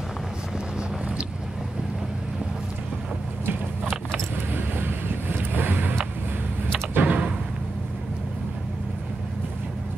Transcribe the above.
(no speech)